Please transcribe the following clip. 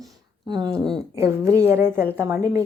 Every year అయితే వెళ్తామండి. మీకు.